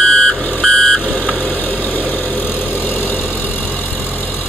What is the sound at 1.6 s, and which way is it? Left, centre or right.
Vehicle, left.